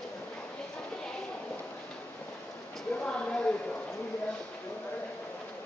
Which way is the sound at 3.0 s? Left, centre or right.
Centre.